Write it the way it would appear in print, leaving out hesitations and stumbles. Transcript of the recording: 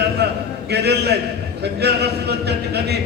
अण्णा गेलेले नाहीत. संजय अण्णा सुद्धा त्या ठिकाणी.